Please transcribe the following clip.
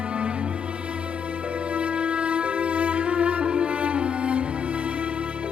(no speech)